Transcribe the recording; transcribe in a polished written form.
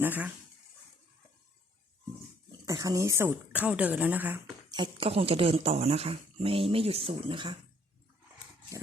นะคะ แต่คราวนี้สูตรเข้าเดินแล้วนะคะแอดก็คงจะเดินต่อนะคะ ไม่หยุดสูตรนะคะ